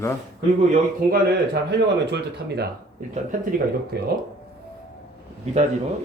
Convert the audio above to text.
그리고 여기 공간을 잘 활용하면 좋을 듯 합니다. 일단 팬트리가 이렇고요. 미닫이로.